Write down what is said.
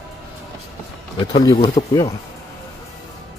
메탈릭으로 해줬고요.